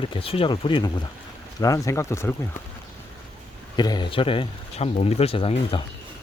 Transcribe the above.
이렇게 수작을 부리는구나 라는 생각도 들고요. 이래 저래 참 못 믿을 세상입니다.